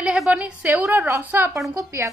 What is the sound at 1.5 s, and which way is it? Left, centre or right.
Speech, right.